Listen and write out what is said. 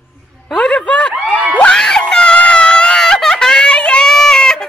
Oh, diba? What? No! Yes!